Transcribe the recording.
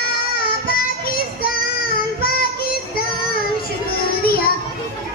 Pakistan, Pakistan, शुक्रिया।